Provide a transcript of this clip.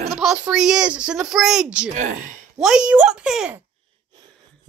For the past 3 years, it's in the fridge. Why are you up here?